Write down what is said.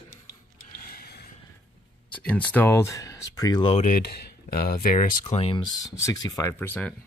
It's installed, it's preloaded. Verus claims 65%.